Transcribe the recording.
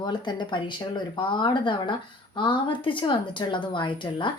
അതുപോലെ തന്നെ പരീക്ഷകളിൽ ഒരുപാട് തവണ ആവർത്തിച്ച് വന്നിട്ടുള്ളതുമായിട്ടുള്ള.